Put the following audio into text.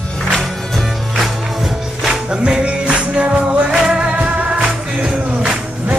Maybe it's never will do.